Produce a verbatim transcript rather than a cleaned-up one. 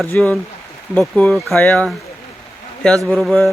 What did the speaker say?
अर्जुन, बकुळ, खाया, त्याचबरोबर.